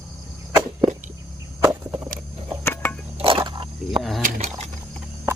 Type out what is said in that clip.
Yan.